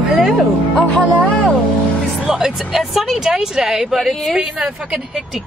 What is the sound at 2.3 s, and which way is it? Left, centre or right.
Vehicle, centre.